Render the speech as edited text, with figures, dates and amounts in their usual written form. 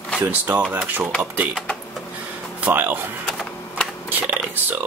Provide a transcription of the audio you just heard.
To install the actual update file. Okay, so